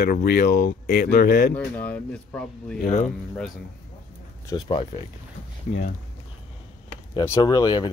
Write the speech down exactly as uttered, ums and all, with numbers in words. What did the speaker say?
That a real antler head? Antler? No, it's probably You know? um, resin. So it's probably fake. Yeah. Yeah, so really everything.